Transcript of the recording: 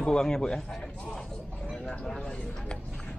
Bu, uangnya Bu ya.